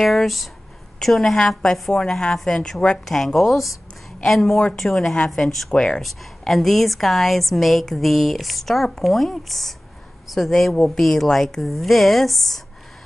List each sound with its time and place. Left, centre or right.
0.0 s a woman's voice: centre
3.3 s a woman's voice: centre
5.7 s a woman's voice: centre
6.0 s a woman's voice: centre